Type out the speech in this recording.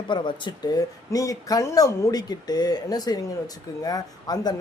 பேப்பரை வச்சுட்டு நீங்கள் கண்ணை மூடிக்கிட்டு என்ன செய்றீங்கன்னு வச்சுக்கோங்க, அந்த.